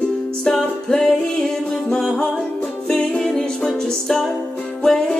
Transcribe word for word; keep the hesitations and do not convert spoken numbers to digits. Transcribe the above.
Stop playing with my heart. Finish what you start. When